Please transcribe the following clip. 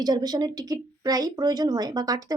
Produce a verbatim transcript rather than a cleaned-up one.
রিজার্ভেশনের ticket প্রায়ই প্রয়োজন হয় বা কাটতে।